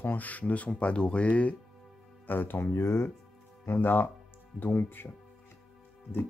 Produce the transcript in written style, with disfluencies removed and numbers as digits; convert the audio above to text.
Tranches ne sont pas dorées, tant mieux. On a donc des